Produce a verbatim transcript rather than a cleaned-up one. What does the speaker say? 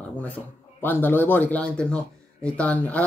Algunos de esos vándalos de pobre, claramente no estaban.